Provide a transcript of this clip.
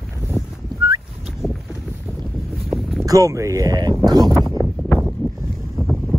Come here, come.